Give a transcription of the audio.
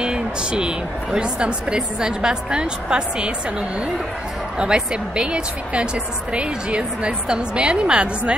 Gente, hoje estamos precisando de bastante paciência no mundo, então vai ser bem edificante esses 3 dias e nós estamos bem animados, né,